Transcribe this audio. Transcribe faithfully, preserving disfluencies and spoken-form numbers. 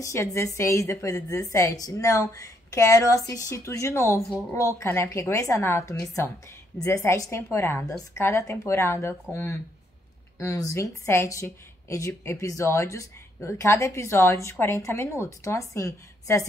Assistir a dezesseis, depois a dezessete. Não, quero assistir tudo de novo. Louca, né? Porque Grey's Anatomy são dezessete temporadas, cada temporada com uns vinte e sete episódios, cada episódio de quarenta minutos. Então, assim, você